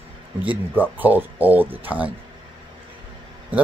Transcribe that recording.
I'm getting drop calls all the time. And